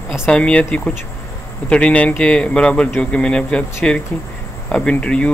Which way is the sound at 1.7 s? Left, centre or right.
Centre.